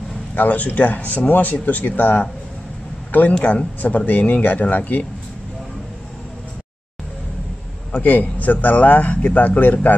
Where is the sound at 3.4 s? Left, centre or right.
Left.